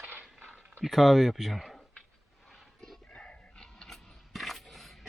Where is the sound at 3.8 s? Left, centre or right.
Centre.